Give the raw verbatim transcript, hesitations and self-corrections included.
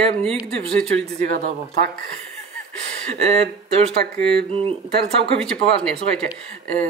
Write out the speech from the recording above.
Nigdy w życiu nic nie wiadomo, tak. To już tak teraz całkowicie poważnie. Słuchajcie,